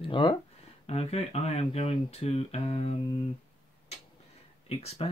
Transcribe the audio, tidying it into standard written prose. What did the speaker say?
All right. Okay, I am going to expand.